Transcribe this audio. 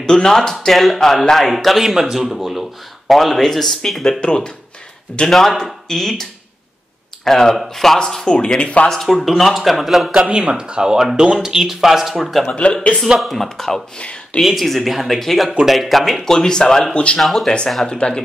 Do not tell a lie, कभी मत झूठ बोलो। Always speak the truth. Do not eat fast food, यानी fast food do not का मतलब कभी मत खाओ, और don't eat fast food का मतलब इस वक्त मत खाओ। तो ये चीजें ध्यान रखिएगा। Could I come in, कोई भी सवाल पूछना हो तो ऐसे हाथ उठा के।